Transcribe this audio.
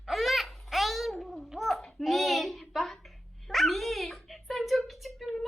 Ama ay bu. Nil bak. Nil sen çok küçüktün.